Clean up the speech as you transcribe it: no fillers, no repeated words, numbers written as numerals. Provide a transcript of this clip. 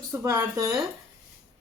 Su bardağı.